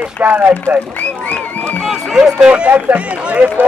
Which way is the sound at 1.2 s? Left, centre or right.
Left.